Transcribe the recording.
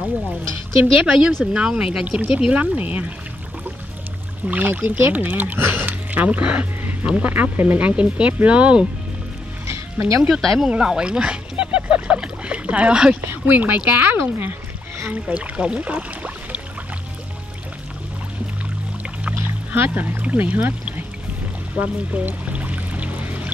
Chem chép ở dưới sình non này là chem chép dữ lắm nè. Nè chem chép nè. Không có ốc thì mình ăn chem chép luôn. Mình giống chúa tể muôn loài quá. Trời ơi, nguyên bầy cá luôn nè. Ăn tiệc cũng hết. Hết rồi, khúc này hết rồi. Qua bên kia.